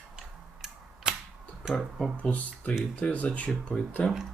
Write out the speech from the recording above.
Тепер опустити, зачепити.